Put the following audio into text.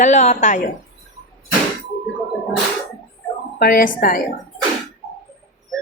Dalawa tayo. Parehas tayo.